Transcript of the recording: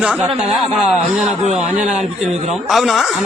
అక్కడ అంజన కనిపించిన విగ్రహం. అవునా?